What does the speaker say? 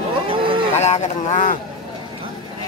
Kalah ke tengah.